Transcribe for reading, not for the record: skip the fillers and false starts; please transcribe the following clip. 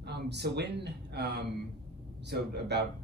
So about